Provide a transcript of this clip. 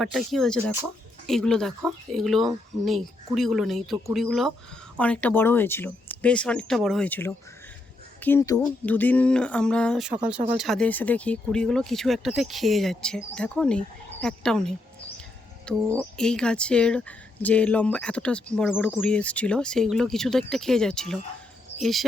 ব্যাপারটা কী হয়েছে দেখো, এগুলো দেখো, এগুলো নেই, কুড়িগুলো নেই। তো কুড়িগুলো অনেকটা বড় হয়েছিল, বেশ অনেকটা বড় হয়েছিল, কিন্তু দুদিন আমরা সকাল সকাল ছাদে এসে দেখি কুড়িগুলো কিছু একটাতে খেয়ে যাচ্ছে। দেখো নেই, একটাও নেই। তো এই গাছের যে লম্বা এতটা বড় বড় কুড়ি এসেছিলো, সেইগুলো কিছু তো একটা খেয়ে যাচ্ছিলো এসে।